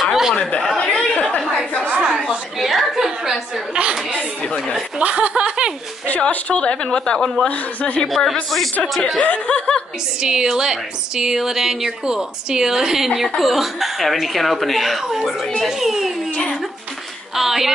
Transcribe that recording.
I wanted that. Literally, oh my gosh. Air compressor. Stealing it. Why? Josh told Evan what that one was, and he purposely took it. Steal it. Steal it and you're cool. Steal it and you're cool. Evan, you can't open it yet. What do I do? Oh, he